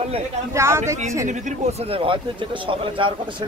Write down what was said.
যা দেখছেন। 3 দিনের ভিতরে পৌঁছে যাবে, হয়তো যেটা সকালে যাওয়ার কথা।